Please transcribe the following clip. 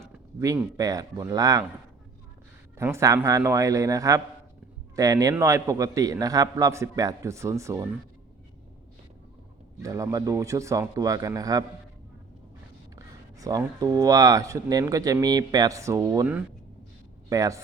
วิ่ง 8 บนล่าง ทั้ง 3 ฮานอยเลยนะครับ แต่เน้นนอยปกตินะครับ รอบ 18.00 เดี๋ยวเรามาดูชุด 2 ตัวกันนะครับ 2 ตัวชุดเน้นก็จะมี 80 8